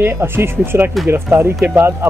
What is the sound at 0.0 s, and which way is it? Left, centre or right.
Speech, right.